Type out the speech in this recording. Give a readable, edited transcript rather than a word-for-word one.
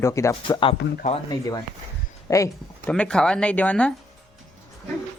ઢોકી દે. આપણને ખાવાનું નહીં દેવાનું. એ તમે ખાવાનું નહીં દેવાના.